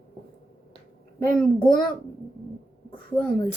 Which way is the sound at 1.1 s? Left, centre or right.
Centre.